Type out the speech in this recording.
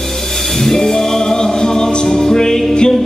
Though our hearts were breaking.